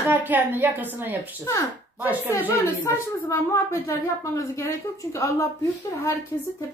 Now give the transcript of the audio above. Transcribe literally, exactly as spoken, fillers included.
Kendi yakasına yapışır. Ha, kimseye Başka bir şey değildir. böyle Saçma sapan muhabbetler yapmanıza gerek yok. Çünkü Allah büyüktür. Herkesi tepe.